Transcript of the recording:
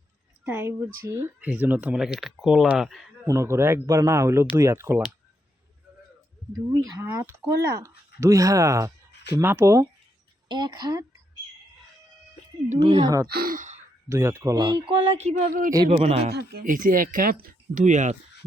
তাই বুঝি। এই জন্য তো আমার এক একটা কলা মনে করো একবার না হইলেও 2 হাত কলা। 2 হাত কলা? 2 হাত, তুমি মাপো। এক হাত, দুই হাত। 2 হাত, 2 হাত কলা। এই কলা কিভাবে ওইটার ভিতরে এইভাবে না, থাকে? এই যে এক হাত, 2 হাত।